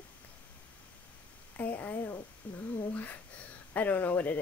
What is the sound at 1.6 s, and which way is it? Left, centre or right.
Speech, left.